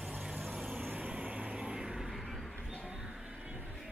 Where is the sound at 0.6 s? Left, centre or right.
Right.